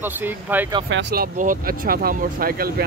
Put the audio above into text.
तौसीक भाई का फैसला बहुत अच्छा था मोटरसाइकिल पे।